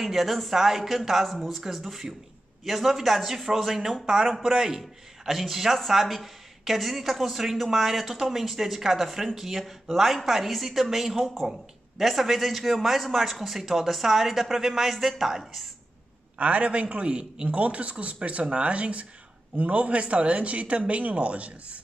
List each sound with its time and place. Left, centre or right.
0.0 s speech: centre
16.3 s a man's voice: right